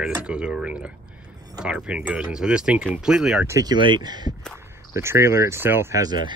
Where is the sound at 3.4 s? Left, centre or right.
Centre.